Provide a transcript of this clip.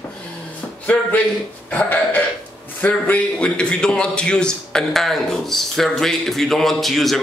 Third way, if you don't want to use an angles. Third way, if you don't want to use an